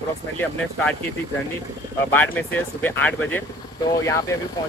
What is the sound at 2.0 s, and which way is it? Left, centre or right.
Speech, centre.